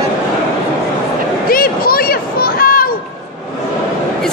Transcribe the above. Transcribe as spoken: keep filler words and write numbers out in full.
Dave, pull your foot out!